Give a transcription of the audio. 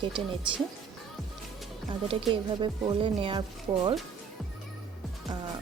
কেটে নিচ্ছি। আদাটাকে এভাবে পলে নেওয়ার পর।